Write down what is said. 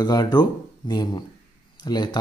Avogadro നിയമം അല്ലേ?